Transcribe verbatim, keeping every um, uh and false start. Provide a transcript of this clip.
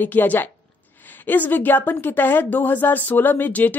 किया जाए। इस विज्ञापन के तहत दो हज़ार सोलह में जेटेट।